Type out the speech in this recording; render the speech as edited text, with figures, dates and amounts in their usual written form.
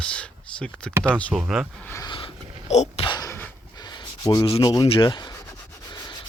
Sıktıktan sonra hop, boy uzun olunca.